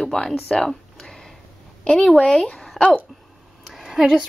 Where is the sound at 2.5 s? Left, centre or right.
Centre.